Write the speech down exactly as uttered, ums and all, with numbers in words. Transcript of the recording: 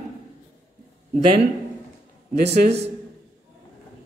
Then this is.